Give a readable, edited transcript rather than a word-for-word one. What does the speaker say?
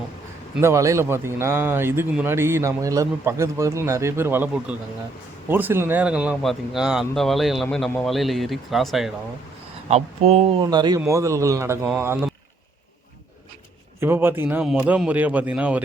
இந்த வலையில் பார்த்தீங்கன்னா இதுக்கு முன்னாடி நம்ம எல்லாருமே பக்கத்து பக்கத்தில் நிறைய பேர் வலை போட்டிருக்காங்க. ஒரு சில நேரங்கள்லாம் பார்த்தீங்கன்னா அந்த வலை எல்லாமே நம்ம வலையில் ஏறி கிராஸ் ஆகிடும். அப்போது நிறைய மோதல்கள் நடக்கும். அந்த இப்போ பார்த்தீங்கன்னா முத முறையாக பார்த்தீங்கன்னா ஒரு.